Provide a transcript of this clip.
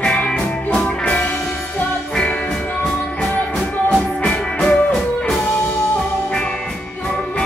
Your name is tattooed on every boy's skin. Ooh, Laura, you're